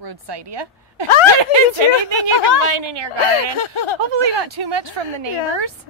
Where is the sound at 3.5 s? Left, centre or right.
Left.